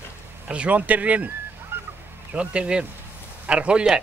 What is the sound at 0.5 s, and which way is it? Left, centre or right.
Speech, right.